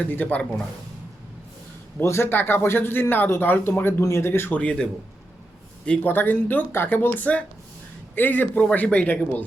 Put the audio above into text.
দিতে পারবো না। বলছে টাকা পয়সা যদি না দাও তাহলে তোমাকে দুনিয়া থেকে সরিয়ে দেব। এই কথা কিন্তু কাকে বলছে? এই যে প্রবাসী ভাইটাকে বলছে।